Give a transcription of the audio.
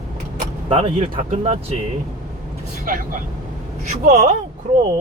나는 일 다 끝났지. 휴가, 휴가. 휴가? 그럼.